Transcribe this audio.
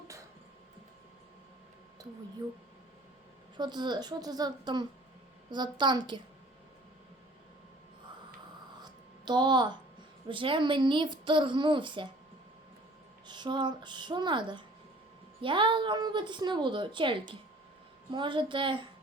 Твою. Що це за там за танки? Хто вже мені вторгнувся? Що надо? Я з вами битись не буду, чельки. Можете.